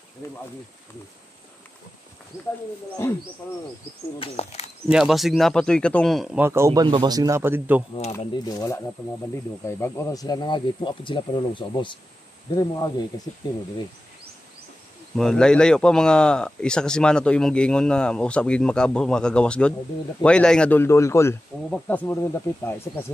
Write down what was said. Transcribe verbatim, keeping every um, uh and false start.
Dire mo agi. Dire. Kita nyo rin malaman dito pa safety mo dire. Nya basig na pa to'y katong mga kauban ba, basig na pa didto. Mga bandido, wala na to mga bandido kay bag-o ra sila nangagi, tuwa pud sila padulong sa ubos. Dire mo agi kay safety mo dire. Layo-layo pa mga isa ka semana to imong giingon na usap gid makaabot makagawas gud. O, dire dapita. Way lain nga dul-dul kol. Kung mubaktas mo dire dapita, isa ka.